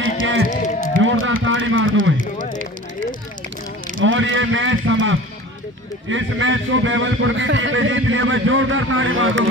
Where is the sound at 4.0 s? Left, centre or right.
Right.